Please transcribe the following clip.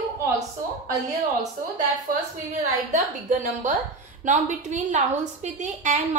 Also earlier also that first we will write the bigger number. Now between Lahaul Spiti and